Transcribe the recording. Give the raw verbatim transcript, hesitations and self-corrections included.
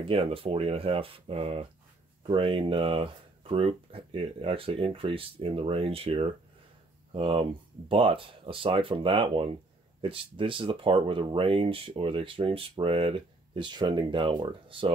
Again, the forty and a half uh, grain uh, group, it actually increased in the range here. Um, but aside from that one, it's this is the part where the range or the extreme spread is trending downward. So.